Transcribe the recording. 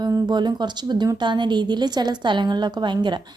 പോലും കുറച്ച് ബുദ്ധിമുട്ടാകുന്ന രീതിയിൽ ചില സ്ഥലങ്ങളിലൊക്കെ ഭയങ്കര.